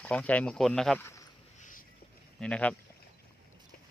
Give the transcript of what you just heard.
ของชัยมงคลนะครับ นี่นะครับ